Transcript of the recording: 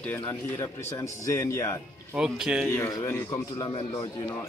And he represents Zen Yard. Okay. Yeah, when you come to Lamin Lodge, you know,